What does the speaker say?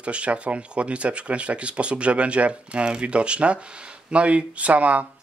Ktoś chciał tą chłodnicę przykręcić w taki sposób, że będzie widoczne. No i sama